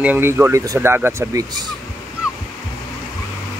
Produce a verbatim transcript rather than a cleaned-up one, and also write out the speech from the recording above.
Yung ligo dito sa dagat, sa beach.